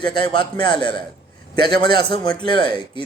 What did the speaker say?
ज्या काही बातम्या आलेल्या आहेत त्याच्यामध्ये असं म्हटलेलं आहे की.